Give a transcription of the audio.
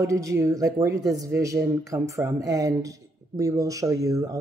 Did you, like, where did this vision come from? And we will show you.